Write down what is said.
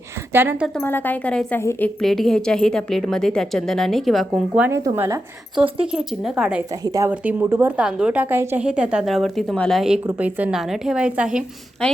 त्यानंतर तुम्हाला काय करायचं आहे, एक प्लेट घ्यायची आहे. त्या प्लेटमध्ये त्या चंदनाने किंवा कुंकवाने तुम्हाला स्वस्तिक हे चिन्ह काढायचं आहे. त्यावरती मुठभर तांदूळ टाकायचे आहे. त्या तांदळावरती तुम्हाला 1 रुपयाचं नाणं ठेवायचं आहे आणि